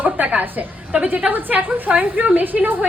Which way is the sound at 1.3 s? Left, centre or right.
Right.